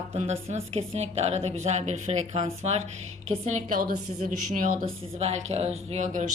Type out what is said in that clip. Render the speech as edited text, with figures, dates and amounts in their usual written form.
Aklındasınız. Kesinlikle arada güzel bir frekans var. Kesinlikle o da sizi düşünüyor, o da sizi belki özlüyor.